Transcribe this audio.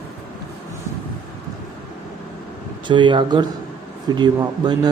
જોઈએ આગળ વિડીયોમાં બન્યા.